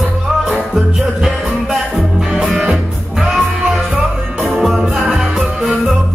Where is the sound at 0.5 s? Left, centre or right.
Centre.